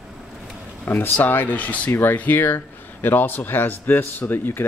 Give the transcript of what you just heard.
On the side, as you see right here, it also has this so that you could